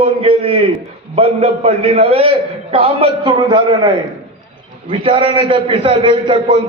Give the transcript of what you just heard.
गेली, बंद पडली नव्हे, कामच सुरू झालं नाही. विचाराने त्या पिसादेवीच्या कोण.